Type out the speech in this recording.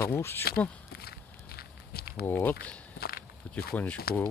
Кормушечку. Вот. Потихонечку.